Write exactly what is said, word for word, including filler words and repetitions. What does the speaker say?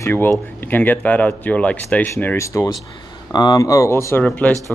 You will. You can get that at your like stationery stores. Um, oh, also replaced.